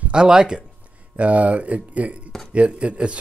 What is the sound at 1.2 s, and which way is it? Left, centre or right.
Speech, right.